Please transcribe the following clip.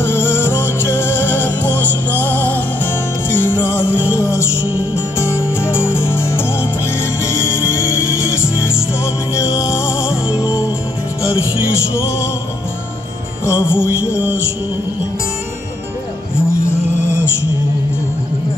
Και πώς να την αδειάσω που πλημμυρίζει στο μυαλό κι αρχίζω να βουλιάζω, βουλιάζω.